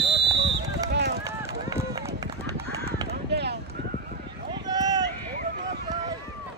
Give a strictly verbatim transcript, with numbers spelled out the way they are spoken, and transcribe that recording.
Down. Down. Hold it. Hold it.